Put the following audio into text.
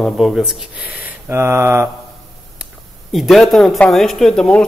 На български. Идеята на това нещо е да може.